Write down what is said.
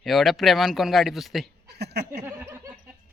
एवढ्या प्रेमान कोण गाडी पुसते?